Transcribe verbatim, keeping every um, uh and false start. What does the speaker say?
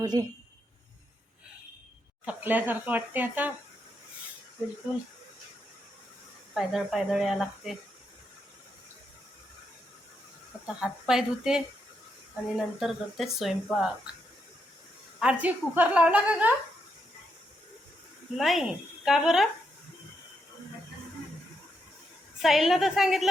बोली थकल्यासारखं वाटते आता बिलकुल. पायदळ पायदळ यायला लागते. आता हातपाय धुते आणि नंतर करते स्वयंपाक. आरची, कुकर लावला का ग? नाही का बरं? साहिलनं तर सांगितलं.